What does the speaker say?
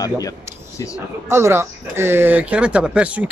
Sì. Allora, chiaramente ha perso in